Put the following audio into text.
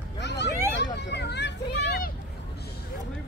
ഞാൻ കളി കാണിച്ചു തരാം. നമ്മൾ ഈ